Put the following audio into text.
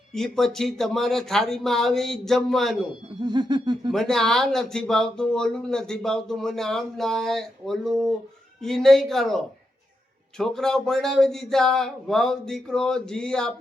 એ પછી તમારે થાળીમાં આવે એ જ જમવાનું. મને આ નથી ભાવતું, ઓલું નથી ભાવતું, મને આમ ના ઓલું, એ નહીં કરો. છોકરાઓ પરણાવી દીધા, વહુ દીકરો જી.